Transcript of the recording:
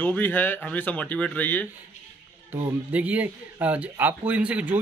जो भी है हमेशा मोटिवेट रहिए। तो देखिए आपको इनसे जो।